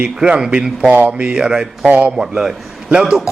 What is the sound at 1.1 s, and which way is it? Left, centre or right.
Speech, centre.